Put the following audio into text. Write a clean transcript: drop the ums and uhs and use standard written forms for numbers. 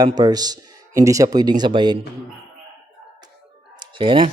Dampers, hindi siya pwedeng sabayin. So yan na.